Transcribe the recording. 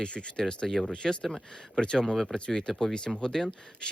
1400 євро чистими. При цьому ви працюєте по 8 годин.